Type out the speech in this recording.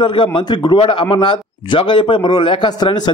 గా మంత్రి గుడివాడ అమర్నాథ్ జోగయ్యపై మరో లేఖాస్త్రాన్ని.